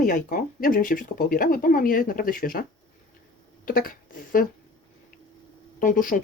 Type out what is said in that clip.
Jajko. Wiem, że mi się wszystko poobierały, bo mam je naprawdę świeże. To tak w tą dłuższą.